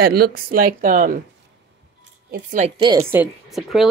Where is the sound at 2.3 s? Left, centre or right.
Right.